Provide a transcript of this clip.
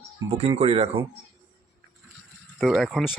Booking করে রাখো। তো এখন।